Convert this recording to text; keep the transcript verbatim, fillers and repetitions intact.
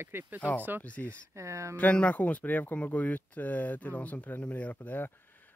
Ja, Klippet också. Precis. Ehm, Prenumerationsbrev kommer gå ut eh, till Mm. de som prenumererar på det.